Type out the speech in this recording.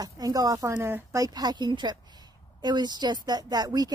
And go off on a bikepacking trip. It was just that weekend.